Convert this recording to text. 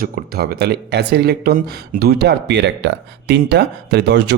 যোগ করতে হবে। তাহলে এস এর ইলেকট্রন 2টা আর পি এর একটা, 3টা, তাহলে 10 যোগ।